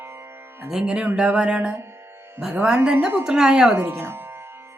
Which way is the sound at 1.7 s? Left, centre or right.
Right.